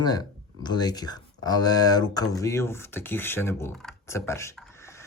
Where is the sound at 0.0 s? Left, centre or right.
Centre.